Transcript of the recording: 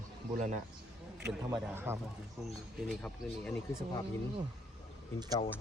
บูรณะเป็นธรรมดา ครับ นี่ครับนี่อันนี้คือสภาพหิน หินเก่า.